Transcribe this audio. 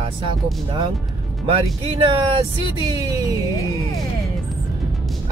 Sakop ng Marikina City. Yes.